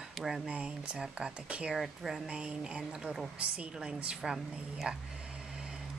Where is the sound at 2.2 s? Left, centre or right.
Right; by 3.3 s centre.